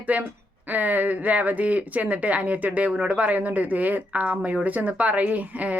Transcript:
രേവതി ചെന്നിട്ട് അനിയത്തി ദേവുവിനോട് പറയുന്നുണ്ട്, ഇത് ആ അമ്മയോട് ചെന്ന് പറയ്,